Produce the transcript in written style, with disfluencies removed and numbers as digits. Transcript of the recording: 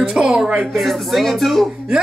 Guitar right there. Is this the singing too? Yeah.